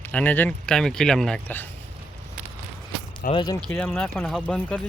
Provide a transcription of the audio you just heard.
અને છે ને કાંઈ ખીલામ નાખતા. હવે છે ને ખીલામ નાખવાને હવે બંધ કરી.